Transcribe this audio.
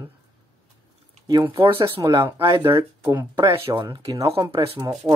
Yung forces mo lang either compression, kinocompress mo, or